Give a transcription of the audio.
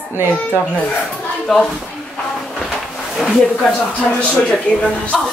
Nee, doch nicht. Doch. Hier, du kannst auf Tante Schulter gehen, dann hast du.